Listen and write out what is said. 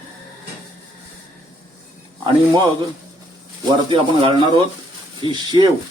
आणि मग वरती आपण घालणार आहोत ही शेव.